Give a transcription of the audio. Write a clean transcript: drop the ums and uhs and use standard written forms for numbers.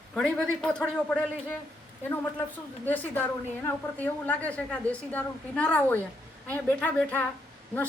ઘણી બધી કોથળીઓ પડેલી છે. એનો મતલબ શું? દેશી દારૂની. એના ઉપરથી એવું લાગે છે કે આ દેશી દારૂ પીનારાઓએ અહીંયા બેઠા બેઠા.